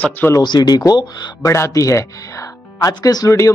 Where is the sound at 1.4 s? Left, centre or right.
Left.